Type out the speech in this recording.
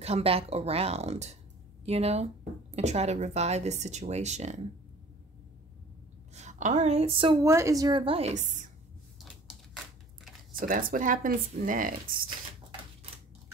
Come back around, you know, and try to revive this situation. All right, so what is your advice? So that's what happens next.